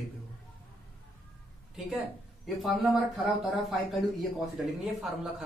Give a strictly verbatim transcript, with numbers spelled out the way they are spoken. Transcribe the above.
पे हो, ठीक है। ये फार्मूला हमारा खरा उतारा phi equal to E A cos theta, लेकिन ये फार्मूला।